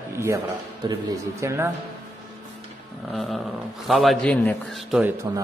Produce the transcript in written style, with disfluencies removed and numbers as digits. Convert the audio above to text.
евро приблизительно. Холодильник стоит у нас.